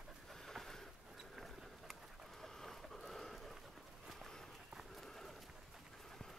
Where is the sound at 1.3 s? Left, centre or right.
Centre.